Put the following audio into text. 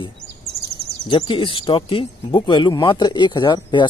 जबकि इस स्टॉक की बुक वैल्यू मात्र 1082।